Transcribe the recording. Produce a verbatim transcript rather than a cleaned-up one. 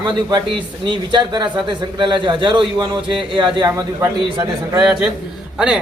આમ આદમી પાર્ટીની વિચારધારા સાથે સંકળાયેલા જે હજારો યુવાનો છે એ આજે આમ આદમી પાર્ટી સાથે સંકળાયા છે અને.